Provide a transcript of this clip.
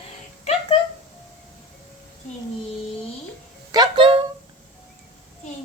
까꿍. 제니. 까꿍.